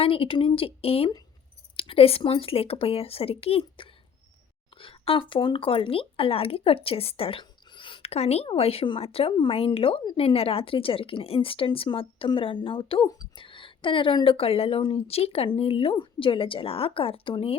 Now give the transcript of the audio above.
కానీ ఇటు నుంచి ఏం రెస్పాన్స్ లేకపోయేసరికి ఆ ఫోన్ కాల్ని అలాగే కట్ చేస్తాడు. కానీ వైషు మాత్రం మైండ్లో నిన్న రాత్రి జరిగిన ఇన్సిడెంట్స్ మొత్తం రన్ అవుతూ తన రెండు కళ్ళలో నుంచి కన్నీళ్ళు జలజలా కారుతూనే.